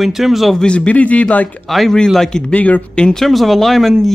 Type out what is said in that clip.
In terms of visibility, like, I really like it bigger. In terms of alignment,